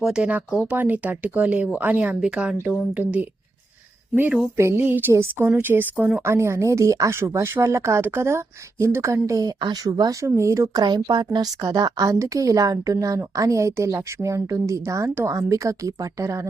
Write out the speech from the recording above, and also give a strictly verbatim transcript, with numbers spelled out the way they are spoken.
పోతే నా కోపాన్ని తట్టుకోలేవు అని అంబిక అంటూ ఉంటుంది. మీరు పెళ్ళి చేసుకోను చేసుకోను అని అనేది ఆ సుభాష్ వల్ల కాదు కదా, ఎందుకంటే ఆ సుభాష్ మీరు క్రైమ్ పార్ట్నర్స్ కదా, అందుకే ఇలా అంటున్నాను అని అయితే లక్ష్మి అంటుంది. దాంతో అంబికకి పట్టరాని.